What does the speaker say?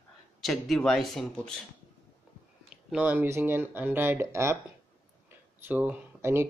check the voice inputs. Now I'm using an Android app, so I need